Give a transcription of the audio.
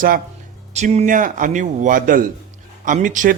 चिमण्या आणि वादल. अमित शेठ.